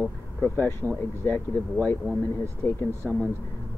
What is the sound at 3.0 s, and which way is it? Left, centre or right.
Speech, centre.